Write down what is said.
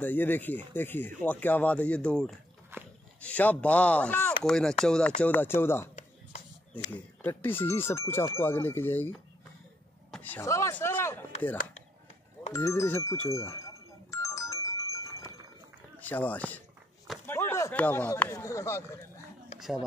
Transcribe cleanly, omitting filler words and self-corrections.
ये देखिए देखिए, वाह क्या बात है, ये दौड़, शाबाश। कोई ना, 14 14 14। देखिए प्रैक्टिस ही सब कुछ आपको आगे लेके जाएगी। शाबाश, 13, धीरे धीरे सब कुछ होगा। शाबाश, क्या बात है, शाबाश।